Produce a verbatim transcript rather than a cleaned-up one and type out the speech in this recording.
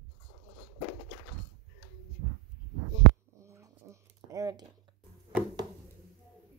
Everything.